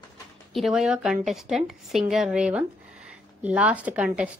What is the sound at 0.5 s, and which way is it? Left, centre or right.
A woman's voice, centre.